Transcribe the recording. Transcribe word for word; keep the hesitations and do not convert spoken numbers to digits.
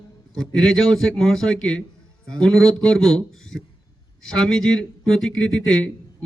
রেজাউল শেখ মহাশয়কে অনুরোধ করব স্বামীজির প্রতিকৃতিতে।